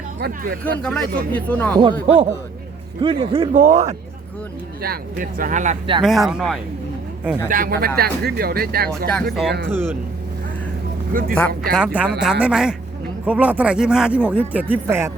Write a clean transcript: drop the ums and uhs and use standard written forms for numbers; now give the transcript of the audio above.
วันเกิด ขึ้นกำไรสุดพี่สุน้อง โพดโพดขึ้นกับขึ้นโพด ขึ้นอีหลี จ้างเพชรสหรัฐจ้าง แม่น สาวน้อย เออ จ้างมันจ้างคืนเดียวได้จ้างสอง จ้างสองคืน คืนที่ ถาม สองจ้าง ถามได้ไหมครบรอบเท่าไหร่25 26 27 28